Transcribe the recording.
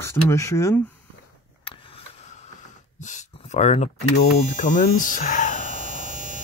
Michigan. Just firing up the old Cummins.